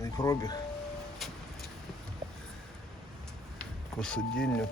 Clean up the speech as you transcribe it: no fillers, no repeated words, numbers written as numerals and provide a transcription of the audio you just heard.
Пробіг. По сидінню.